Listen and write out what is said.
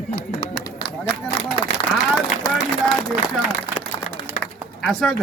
आज पण या देशात असं.